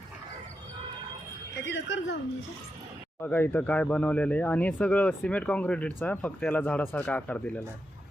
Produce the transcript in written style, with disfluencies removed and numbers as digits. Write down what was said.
तिथं कर जाऊन. बघा इथं काय बनवलेलं आहे आणि हे सगळं सिमेंट कॉन्क्रीटचं आहे, फक्त याला झाडासारखा आकार दिलेला आहे.